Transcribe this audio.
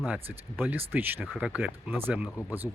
Балістичних ракет наземного базування.